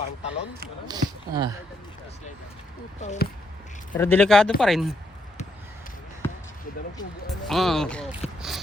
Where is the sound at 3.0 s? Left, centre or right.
Left.